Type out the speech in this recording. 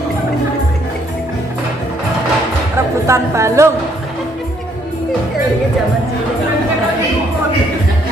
Rebutan balung. Iki zaman cilik.